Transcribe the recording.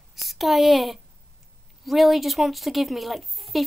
This guy here really just wants to give me like